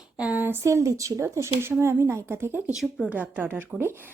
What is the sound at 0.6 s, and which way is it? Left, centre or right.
Speech, right.